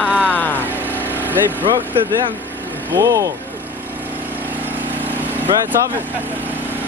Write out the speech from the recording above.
They broke the damn bull. Brad, tell me.